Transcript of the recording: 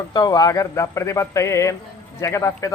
వాగర్ధ ప్రతిపత్తయే జగతః.